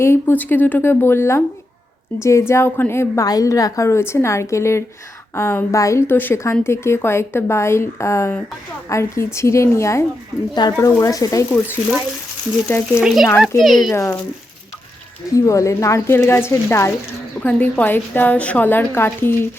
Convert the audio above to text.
এই পুচকে দুটোকে বললাম যে যা ওখানে বাইল রাখা রয়েছে, নারকেলের বাইল, তো সেখান থেকে কয়েকটা বাইল আর কি ছিঁড়ে নিয়ে আয়। তারপরে ওরা সেটাই করছিল, যেটাকে ওই নারকেলের কী বলে নারকেল গাছের ডাল, ওখান থেকে কয়েকটা শলার কাঠি।